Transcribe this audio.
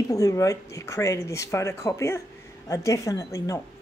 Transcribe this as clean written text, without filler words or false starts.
People who created this photocopier are definitely not